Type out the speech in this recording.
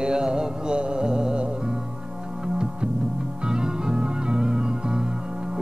Of love.